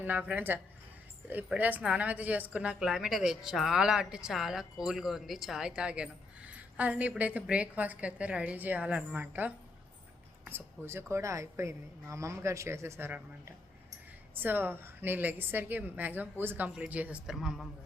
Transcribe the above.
నా ఫ్రెండ్స్, ఇప్పుడే స్నానం అయితే చేసుకున్న. క్లైమేట్ అయితే చాలా అంటే చాలా కూల్గా ఉంది. చాయ్ తాగాను. అలానే ఇప్పుడైతే బ్రేక్ఫాస్ట్కి అయితే రెడీ చేయాలన్నమాట. సో పూజ కూడా అయిపోయింది, మా అమ్మమ్మ గారు చేసేసారనమాట. సో నేను లెగిసరికి మ్యాక్సిమం పూజ కంప్లీట్ చేసేస్తారు మా అమ్మమ్మ గారు.